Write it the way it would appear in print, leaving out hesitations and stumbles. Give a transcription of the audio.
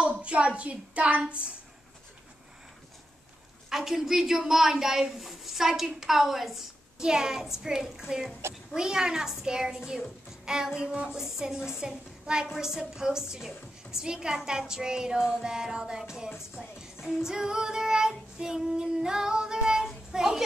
I'll judge you, dunce. I can read your mind. I have psychic powers. Yeah, it's pretty clear. We are not scared of you, and we won't listen, listen like we're supposed to do. 'Cause we got that dreidel that all the kids play. And do the right thing in all the right place. Okay.